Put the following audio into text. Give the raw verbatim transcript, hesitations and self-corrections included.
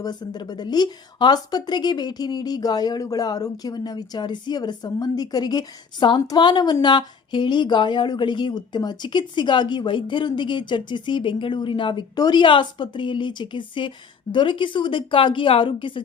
ಸಂದರ್ಭದಲ್ಲಿ ಆಸ್ಪತ್ರೆಗೆ ಭೇಟಿ ನೀಡಿ ಗಾಯಾಳುಗಳ ಆರೋಗ್ಯವನ್ನು ವಿಚಾರಿಸಿ ಅವರ ಸಂಬಂಧಿಕರಿಗೆ ಸಾಂತ್ವನವನ್ನ ಹೇಳಿ ಗಾಯಾಳುಗಳಿಗೆ ಉತ್ತಮ ಚಿಕಿತ್ಸೆಗಾಗಿ ವೈದ್ಯರೊಂದಿಗೆ ಚರ್ಚಿಸಿ ಬೆಂಗಳೂರಿನ ವಿಕ್ಟೋರಿಯಾ ಆಸ್ಪತ್ರೆಯಲ್ಲಿ ಚಿಕಿತ್ಸೆ ದೊರಕಿಸುವುದಕ್ಕಾಗಿ ಆರೋಗ್ಯ.